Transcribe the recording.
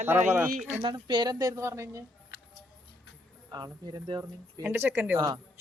ഈ എന്താണ് പേരെന്തായിരുന്നു പറഞ്ഞു കഴിഞ്ഞാ? ആളെ പേരെന്താ പറഞ്ഞു? എന്റെ ചെക്കന്റെയോ?